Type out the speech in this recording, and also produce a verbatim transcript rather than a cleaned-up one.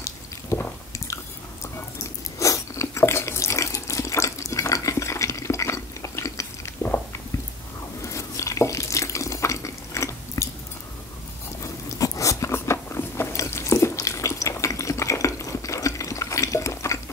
(no speech)